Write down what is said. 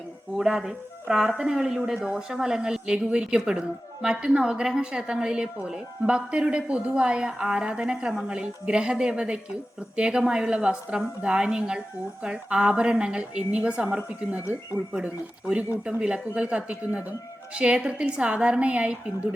കൂടാതെ പ്രാർത്ഥനകളിലൂടെ ദോഷഫലങ്ങൾ ലഘൂകരിക്കപ്പെടുന്നു. മറ്റു നവഗ്രഹ ക്ഷേത്രങ്ങളിലെ പോലെ ഭക്തരുടെ പൊതുവായ ആരാധനാക്രമങ്ങളിൽ ഗ്രഹദേവതയ്ക്കു പ്രത്യേകമായുള്ള വസ്ത്രം, ധാന്യങ്ങൾ, പൂക്കൾ, ആഭരണങ്ങൾ എന്നിവ സമർപ്പിക്കുന്നത് ഉൾപ്പെടുന്നു. ഒരു കൂട്ടം വിളക്കുകൾ കത്തിക്കുന്നതും ക്ഷേത്രത്തിൽ സാധാരണയായി പിന്തുടരുന്നു.